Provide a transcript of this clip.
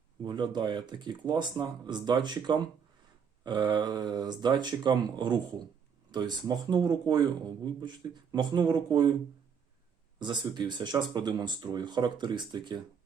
Виглядає таки класно з датчиком руху. Тобто махнув рукою, о, вибачте, махнув рукою, засвітився. Зараз продемонструю. Характеристики.